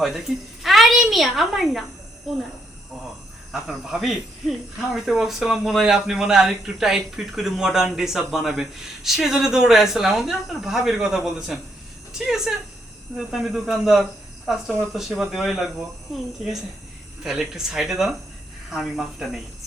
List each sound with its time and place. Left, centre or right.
0.6 s a child's voice: centre
3.5 s speech: centre